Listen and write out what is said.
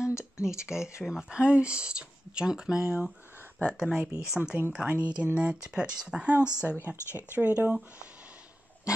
And I need to go through my post, junk mail, but there may be something that I need in there to purchase for the house, so we have to check through it all.